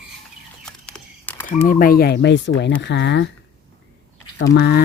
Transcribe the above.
ทำให้ใบใหญ่ใบสวยนะคะ ต่อมา